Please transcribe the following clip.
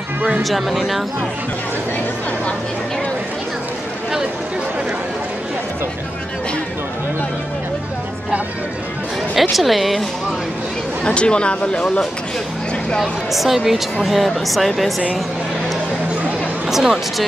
We're in Germany now. Italy. I do want to have a little look. So beautiful here, but so busy. I don't know what to do.